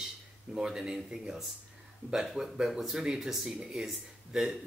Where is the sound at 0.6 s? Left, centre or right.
Centre.